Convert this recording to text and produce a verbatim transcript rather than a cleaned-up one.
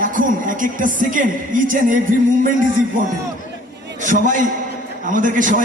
এখন এক একটা second, each and every moment is important. সবাই আমাদেরকে সবাই।